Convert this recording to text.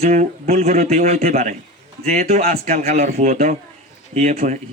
Bul guruti oite pare. Jehetu ajkal kalor puo do hiye.